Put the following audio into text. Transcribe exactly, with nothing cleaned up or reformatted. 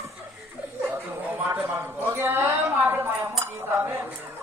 ఒకే మాట మా అమ్మ గీతామే.